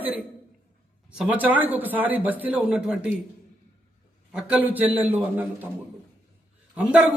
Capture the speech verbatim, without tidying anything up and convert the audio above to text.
సంవత్సరానికి ఒకసారి బస్తీలో ఉన్నటువంటి అక్కలు, చెల్లెళ్ళు, అన్నలు, తమ్ముళ్ళు అందరూ.